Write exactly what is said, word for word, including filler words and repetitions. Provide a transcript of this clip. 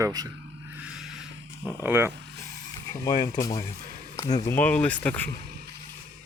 Ну, але що маємо, то маємо. Не домовились, так що.